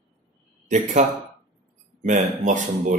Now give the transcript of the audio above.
देखा, मैं मौसम बोल।